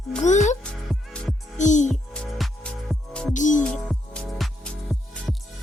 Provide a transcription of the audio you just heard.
Г, І, Гі.